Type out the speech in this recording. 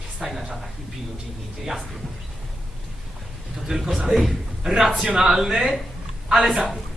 Stań na czatach i pilnuj gdzie indziej. Ja spróbuję. To tylko zabieg. Racjonalny, ale zabieg.